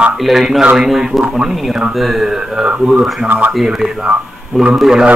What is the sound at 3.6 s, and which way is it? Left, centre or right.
Speech, centre.